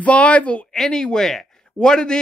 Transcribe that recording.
Revival anywhere. What it